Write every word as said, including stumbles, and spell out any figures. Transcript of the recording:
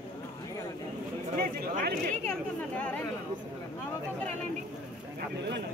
వెళ్తున్నాను, రండి. ఒక్కొక్కరు వెళ్ళండి.